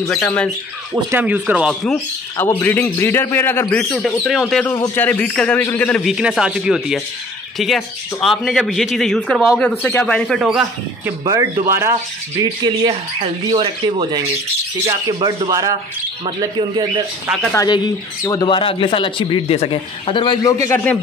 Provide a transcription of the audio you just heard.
Vitamin उस time use करवाओ। क्यों? अब वो ब्रीडर पेयर अगर ब्रीड से उतरे होते हैं तो वो बेचारे ब्रीड कर करके उनके अंदर वीकनेस आ चुकी होती है, ठीक है। तो आपने जब ये चीज़ें यूज़ करवाओगे तो उससे क्या बेनिफिट होगा कि बर्ड दोबारा ब्रीड के लिए हेल्दी और एक्टिव हो जाएंगे, ठीक है। आपके बर्ड दोबारा मतलब कि उनके अंदर ताकत आ जाएगी कि वो दोबारा अगले साल अच्छी ब्रीड दे सकें। अदरवाइज़ लोग क्या करते हैं,